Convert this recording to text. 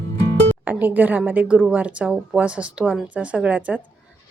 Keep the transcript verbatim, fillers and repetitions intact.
आणि घरामध्ये गुरुवारचा उपवास असतो आमचा सगळ्याचाच.